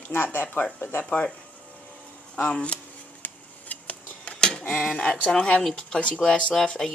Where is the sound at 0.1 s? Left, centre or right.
Left.